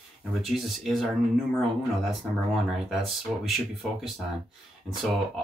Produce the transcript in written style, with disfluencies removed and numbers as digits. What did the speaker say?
And with Jesus is our numero uno, that's number one, right? That's what we should be focused on. And so